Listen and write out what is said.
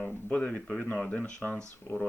Буде відповідно один шанс у.